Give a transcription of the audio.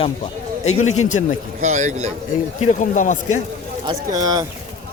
এইগুলি কিনছেন নাকি? হ্যাঁ, এগুলাই। এই কিরকম দাম আজকে? আজকে।